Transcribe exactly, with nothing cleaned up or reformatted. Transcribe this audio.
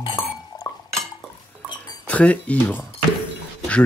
Très ivre. Je